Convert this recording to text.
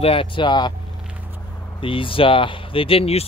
That they didn't used